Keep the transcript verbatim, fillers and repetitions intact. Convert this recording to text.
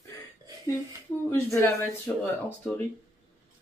C'est fou. Je vais la mettre sur, euh, en story.